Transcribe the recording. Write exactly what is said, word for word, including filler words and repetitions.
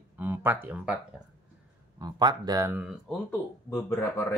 Empat ya, empat ya. Empat, dan untuk beberapa.